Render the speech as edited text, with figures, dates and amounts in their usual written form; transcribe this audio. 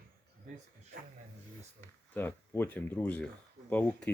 Диски, шини, звісно. Так, потім, друзі, павуки.